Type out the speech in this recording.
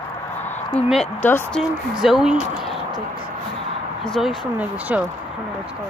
We met Dustin, Zoe from the show. I don't know what it's called.